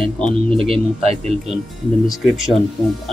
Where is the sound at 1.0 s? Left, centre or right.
Centre.